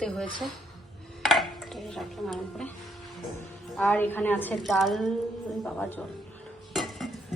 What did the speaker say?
হয়েছে, রাখলাম এমন করে। আর এখানে আছে ডাল, বাবা জল।